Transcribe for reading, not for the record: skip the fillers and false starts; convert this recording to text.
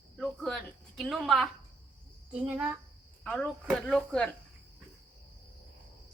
ลุกขึ้น สิกินนมบ่ กินกันเนาะ เอาลุกขึ้น ลุกขึ้น